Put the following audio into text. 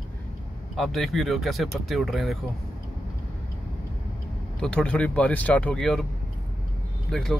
आप देख भी रहे हो कैसे पत्ते उड़ रहे हैं, देखो। तो थोड़ी थोड़ी बारिश स्टार्ट हो गई और देख लो।